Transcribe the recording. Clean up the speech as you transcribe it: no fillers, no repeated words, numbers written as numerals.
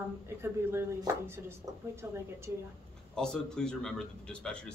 It could be literally anything, so just wait till they get to you. Also, please remember that the dispatcher does